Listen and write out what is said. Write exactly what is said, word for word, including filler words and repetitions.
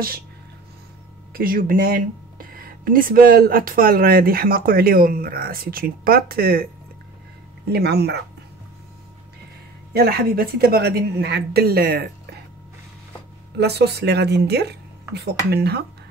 كيجيو بنان. بالنسبة للأطفال راه غادي يحماقوا عليهم، راه c'est une pâte اللي معمره. يلا حبيباتي، دابا غادي نعدل la sauce اللي غادي ندير الفوق منها.